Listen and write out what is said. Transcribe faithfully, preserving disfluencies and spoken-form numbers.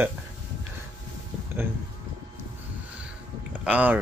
All